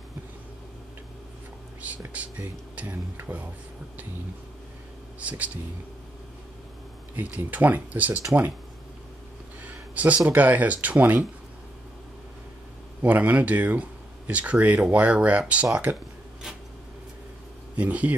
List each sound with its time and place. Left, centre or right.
1.8 s speech: centre
5.2 s speech: centre
7.2 s speech: centre
9.7 s speech: centre
13.0 s speech: centre
17.7 s speech: centre